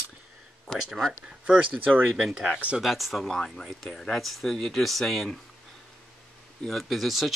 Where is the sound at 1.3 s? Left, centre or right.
Right.